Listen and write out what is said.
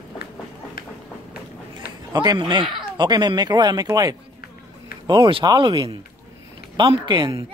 Okay, make right, make right. Oh, it's Halloween. Pumpkin.